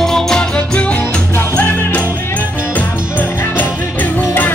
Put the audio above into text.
Know what to do. Now wait a minute, baby, what could happen to you?